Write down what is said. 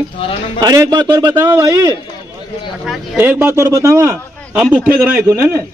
अरे एक बात और बतावा भाई, एक बात और बतावा, हम भूखे कराए को ना।